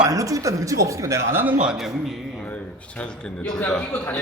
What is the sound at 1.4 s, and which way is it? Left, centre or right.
Speech, centre.